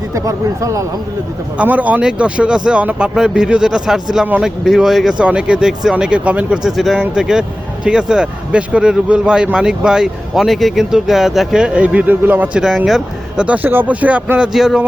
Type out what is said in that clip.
দিতে পারবো ইনশাল্লাহ, আলহামদুলিল্লাহ দিতে পারবো। আমার অনেক দর্শক আছে, অনেক আপনার ভিডিও যেটা ছাড়ছিলাম অনেক ভিউ হয়ে গেছে, অনেকে দেখছে, অনেকে কমেন্ট করছে চিটাগাং থেকে, ঠিক আছে। বেশ করে রুবেল ভাই, মানিক ভাই, অনেকে কিন্তু দেখে এই ভিডিওগুলো আমার চিটাগাঙ্গের। তা দর্শক অবশ্যই আপনারা জিয়াউর রহমান।